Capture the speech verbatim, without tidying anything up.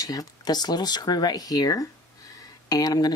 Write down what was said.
You have this little screw right here, and I'm gonna